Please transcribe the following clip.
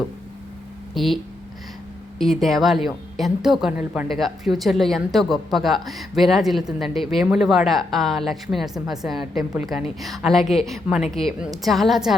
ఈ ఈ దేవాలయం ఎంతో కన్నుల పండుగ, ఫ్యూచర్లో ఎంతో గొప్పగా విరాజిల్లుతుందండి. వేములవాడ లక్ష్మీ నరసింహ టెంపుల్ కానీ, అలాగే మనకి చాలా చాలా.